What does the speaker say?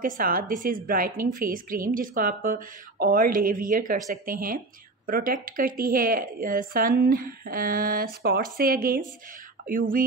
के साथ। This is brightening face cream जिसको आप all day wear कर सकते हैं। प्रोटेक्ट करती है सन स्पॉट से अगेंस्ट यूवी।